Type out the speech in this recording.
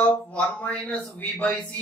Of 1 minus V by C.